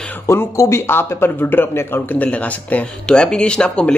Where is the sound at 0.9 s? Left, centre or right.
Left.